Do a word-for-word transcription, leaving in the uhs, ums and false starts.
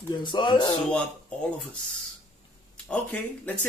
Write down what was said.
Yes, I am. And so are all of us. Okay, let's.